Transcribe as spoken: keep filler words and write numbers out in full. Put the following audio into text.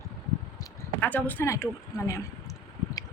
কাঁচা অবস্থায় না একটু মানে।